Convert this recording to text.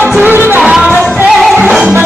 To the ground.